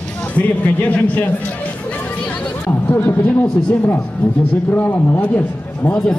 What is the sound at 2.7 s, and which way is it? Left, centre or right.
Speech, left.